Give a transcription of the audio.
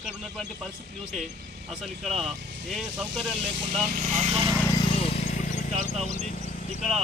ఇక్కడ ఉన్నటువంటి పరిస్థితి చూస్తే అసలు ఇక్కడ ఏ సౌకర్యాలు లేకుండా అధ్వాన పరిస్థితులు కొట్టుమిట్టాడుతూ ఉంది. ఇక్కడ.